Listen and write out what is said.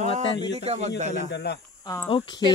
Mga tent. Pwede ka magdala. Dala. Okay.